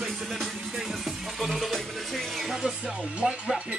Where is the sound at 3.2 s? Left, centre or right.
Centre.